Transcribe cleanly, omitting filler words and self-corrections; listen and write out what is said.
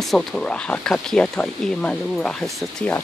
Sotoraha kakiata i maluraha.